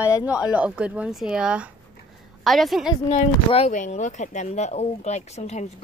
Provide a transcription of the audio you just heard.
There's not a lot of good ones here. I don't think there's no growing. Look at them. They're all like sometimes.